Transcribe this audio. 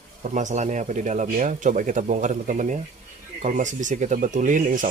Permasalahannya apa di dalamnya? Coba kita bongkar teman-teman ya. Kalau masih bisa kita betulin, insya